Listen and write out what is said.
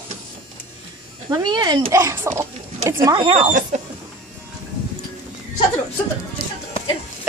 Let me in, asshole. It's my house. Shut the door, shut the door, just shut the door.